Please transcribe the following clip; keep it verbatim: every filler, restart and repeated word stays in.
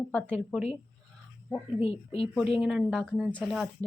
പത്തിരിപ്പൊടി. ഇത് ഈ പൊടി എങ്ങനെ ഉണ്ടാക്കുന്നതെന്ന് വെച്ചാൽ അതിന്റെ.